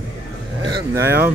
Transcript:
Naja.